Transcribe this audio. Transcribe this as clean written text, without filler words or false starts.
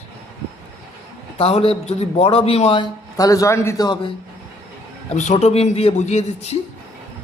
তাহলে যদি বড় বিম হয় তাহলে জয়েন্ট দিতে হবে। আমি ছোটো বিম দিয়ে বুঝিয়ে দিচ্ছি।